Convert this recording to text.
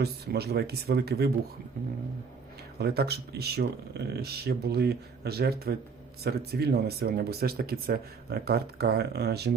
Можливо, якийсь великий вибух, але так, щоб ще були жертви серед цивільного населення, бо все ж таки це картка жінок.